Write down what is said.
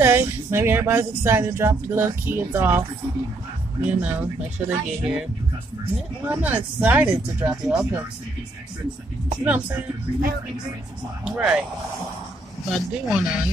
Okay, maybe everybody's excited to drop the little kids off. You know, make sure they get here. Yeah, well, I'm not excited to drop you off, but you know what I'm saying? Right. But I do want to.